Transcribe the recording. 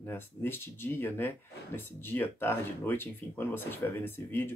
neste dia, né? Nesse dia, tarde, noite, enfim, quando você estiver vendo esse vídeo.